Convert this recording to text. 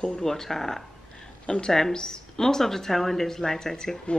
Cold water. Sometimes, most of the time when there's light, I take